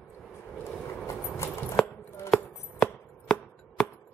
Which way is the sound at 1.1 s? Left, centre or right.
Left.